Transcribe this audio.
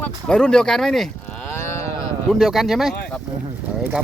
แล้วรุ่นเดียวกันไหมนี่ รุ่นเดียวกันใช่ไหม ครับผม เออครับ